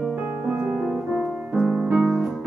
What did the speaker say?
(no speech)